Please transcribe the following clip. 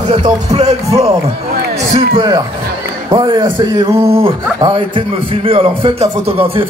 Vous êtes en pleine forme. Super. Bon allez, asseyez-vous. Arrêtez de me filmer. Alors faites la photographie.